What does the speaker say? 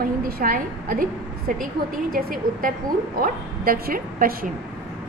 वहीं दिशाएं अधिक सटीक होती हैं, जैसे उत्तर पूर्व और दक्षिण पश्चिम।